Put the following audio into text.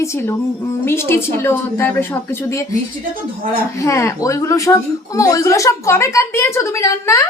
ছিল, মিষ্টি ছিল, তারপরে সবকিছু দিয়ে। মিষ্টিটা তো ধরা। হ্যাঁ, ওইগুলো সব, ওইগুলো সব কবে কাট দিয়েছো তুমি রান্না?